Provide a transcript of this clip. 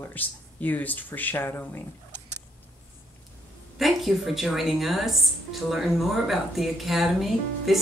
Used for shadowing. Thank you for joining us. To learn more about the Academy, visit